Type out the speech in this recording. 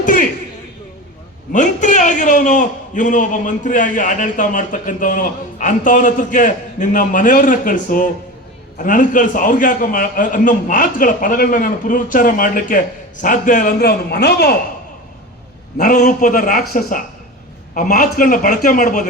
ಮಂತ್ರಿ ಆಗಿರೋನು ಇವನು ಒಬ್ಬ ಮಂತ್ರಿಯಾಗಿ ಆಡಳಿತ ಮಾಡ್ತಕ್ಕಂಥವನು, ಅಂಥವನ ಹತ್ರಕ್ಕೆ ನಿನ್ನ ಮನೆಯವ್ರನ್ನ ಕಳಿಸು, ನನಗೆ ಕಳಿಸು, ಅವ್ರಿಗೆ ಯಾಕೆ ಅನ್ನೋ ಮಾತುಗಳ ಪದಗಳನ್ನ ನಾನು ಪುನರುಚ್ಚಾರ ಮಾಡಲಿಕ್ಕೆ ಸಾಧ್ಯ ಇಲ್ಲ. ಅಂದ್ರೆ ಅವನ ಮನೋಭಾವ ನರರೂಪದ ರಾಕ್ಷಸ. ಆ ಮಾತುಗಳನ್ನ ಬಳಕೆ ಮಾಡ್ಬೋದು.